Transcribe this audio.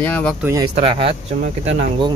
Ya, waktunya istirahat, cuma kita nanggung.